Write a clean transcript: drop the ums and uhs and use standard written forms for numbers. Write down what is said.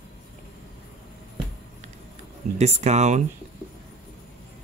Discount.